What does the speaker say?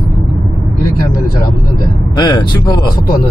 이렇게 하면 잘 안 붙는데. 네, 지금 봐봐. 속도가.